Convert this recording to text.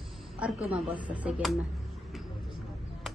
अर्कोमा बस्छ, सेकेन्डमा।